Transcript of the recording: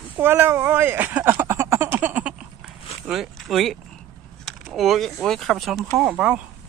กลัวแล้วโอ้ย อุ้ยอุ้ย โอ้ยโอ้ยขับชนพ่อเปล่า